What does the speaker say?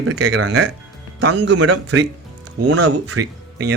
பேர் கேட்குறாங்க. தங்குமிடம் ஃப்ரீ, உணவு ஃப்ரீ. நீங்கள்.